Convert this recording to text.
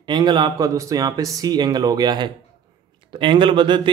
Angle आपका दोस्तों यहाँ पे सी एंगल हो गया है। तो एंगल बदलते।